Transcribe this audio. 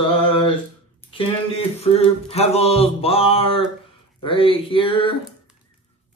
Size Candy Fruit Pebbles bar right here.